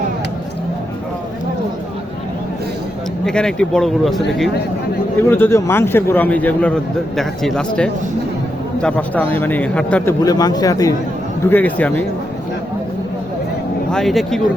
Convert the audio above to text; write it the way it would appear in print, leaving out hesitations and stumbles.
এখানে একটি বড় গরু আছে দেখি। এগুলো যদিও মাংসের গরু, আমি যেগুলো দেখাচ্ছি লাস্টে 4-5টা, আমি মানে হাঁটতে হাঁটতে ভুলে মাংসের হাতে ঢুকে গেছি আমি। ভাই এটা কি গরু?